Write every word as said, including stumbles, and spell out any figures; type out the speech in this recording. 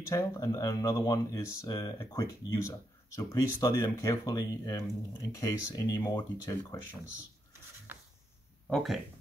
Detailed, and another one is uh, a quick user. So please study them carefully um, in case any more detailed questions. Okay.